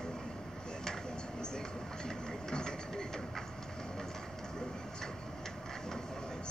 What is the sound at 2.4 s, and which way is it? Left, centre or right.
Ratchet, centre.